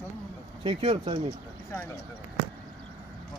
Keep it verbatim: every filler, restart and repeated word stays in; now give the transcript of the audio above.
Çekiyorum Sayın Vekilim. Bir saniye.